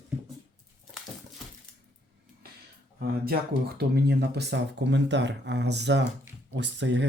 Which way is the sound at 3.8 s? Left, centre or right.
Right.